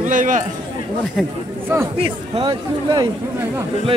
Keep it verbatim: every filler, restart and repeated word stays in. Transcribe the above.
Khublei ba. Hai, khublei. Khublei.